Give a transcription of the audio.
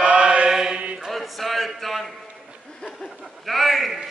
Gott sei Dank. Nein!